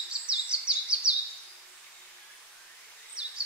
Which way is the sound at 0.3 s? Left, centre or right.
Centre.